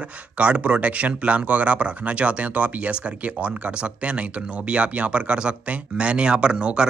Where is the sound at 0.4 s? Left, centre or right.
Right.